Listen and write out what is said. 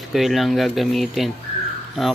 Coil lang gagamitin.